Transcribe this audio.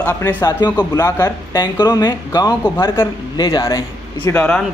अपने साथियों को बुलाकर टैंकरों में गांव को भरकर ले जा रहे हैं। इसी दौरान।